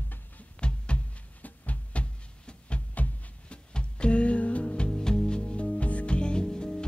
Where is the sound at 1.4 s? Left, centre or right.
Left.